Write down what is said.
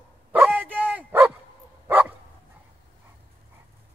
Piede!